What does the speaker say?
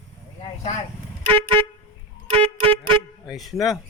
Ayos na.